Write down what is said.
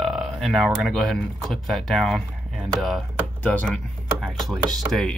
And now we're gonna go ahead and clip that down, and it doesn't actually stay